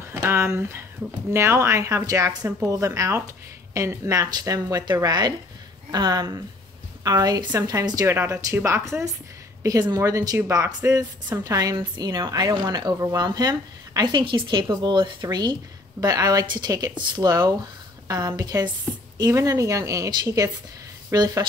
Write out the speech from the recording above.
Now I have Jaxsen pull them out and match them with the red. I sometimes do it out of two boxes because more than two boxes, sometimes, you know, I don't want to overwhelm him. I think he's capable of three, but I like to take it slow because even at a young age, he gets really frustrated.